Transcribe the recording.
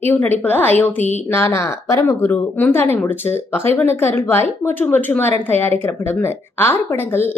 இவர் நடிப்புல அயோத்தி, நானா, பரமகுரு, முந்தானை முடிச்சு, பகைவனுக்கு அருள்வாய் மற்றும் வெற்றிமாறன் தயாரிக்கிற படம்னு 6 படங்கள்.